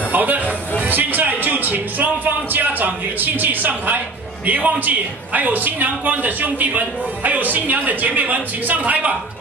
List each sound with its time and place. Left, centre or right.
0.1 s music: right
0.8 s speech: right